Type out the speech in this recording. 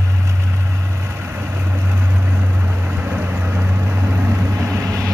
(no speech)